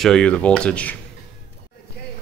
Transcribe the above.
Show you the voltage.